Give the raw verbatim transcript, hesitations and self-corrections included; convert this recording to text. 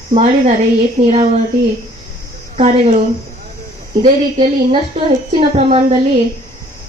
ಮಾಡಿದ್ದಾರೆ ಏತ್ ನೀರಾವರಿ ಕಾರ್ಯಗಳು. ಇದೇ ರೀತಿಯಲ್ಲಿ ಇನ್ನಷ್ಟು ಹೆಚ್ಚಿನ ಪ್ರಮಾಣದಲ್ಲಿ.